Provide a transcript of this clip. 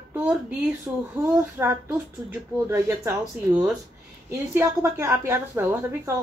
Atur di suhu 170 derajat Celcius. Ini sih aku pakai api atas bawah, tapi kalau